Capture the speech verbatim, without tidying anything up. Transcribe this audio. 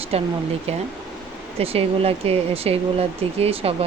Eastern Mallika. তো সেগুলাকে সেগুলার দিকেই সবাই।